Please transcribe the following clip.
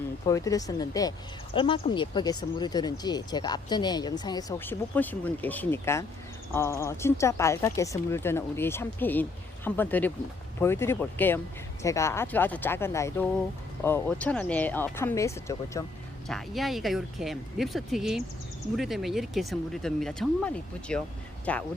보여드렸었는데 얼마큼 예쁘게 해서 물이 드는지 제가 앞전에 영상에서 혹시 못 보신 분 계시니까 진짜 빨갛게 해서 물이 드는 우리 샴페인 한번 보여드려 볼게요. 제가 아주 아주 작은 아이도 5,000원에 판매했었죠. 그죠? 자, 이 아이가 이렇게 립스틱이 물이 들면 이렇게 해서 물이 듭니다. 정말 이쁘죠? 자, 우리.